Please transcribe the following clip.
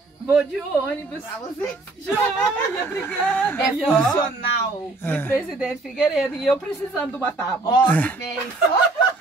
Vou de ônibus. Pra vocês. Joia, obrigada. É funcional. E Presidente Figueiredo. E eu precisando de uma tábua. Ó, que bênção.